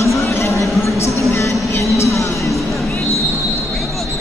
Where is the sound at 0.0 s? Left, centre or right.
Left.